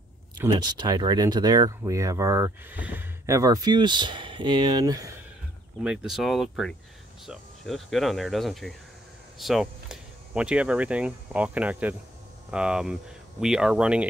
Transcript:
And it's tied right into there. We have our fuse, and we'll make this all look pretty. So she looks good on there, doesn't she? So once you have everything all connected, we are running